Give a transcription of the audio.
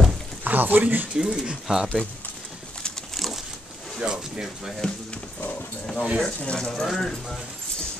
Ow. What are you doing? Hopping. Yo, Cam, my hat over there. Oh man, all these cans out.